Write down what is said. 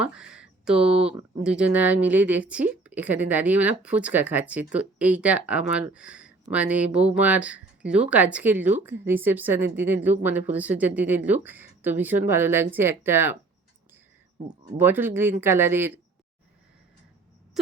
তো দুজনা মিলেই দেখছি এখানে দাঁড়িয়ে ওরা ফুচকা খাচ্ছে। তো এইটা আমার মানে বৌমার লুক, আজকের লুক, রিসেপশানের দিনের লুক, মানে ফুলশয্যার দিনের লুক। তো ভীষণ ভালো লাগছে, একটা বটল গ্রিন কালারের।